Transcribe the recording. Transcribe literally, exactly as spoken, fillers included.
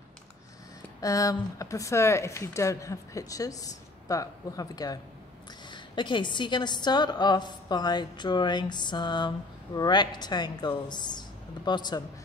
Um, I prefer it if you don't have pictures, but we'll have a go. Okay, so you're gonna start off by drawing some rectangles at the bottom.